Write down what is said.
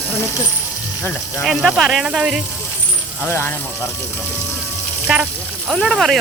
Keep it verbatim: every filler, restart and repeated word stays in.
എന്താ പറയണത് അവര്? അവർ ആന കറക്കി. കറ ഒന്നുകൂടെ പറയോ?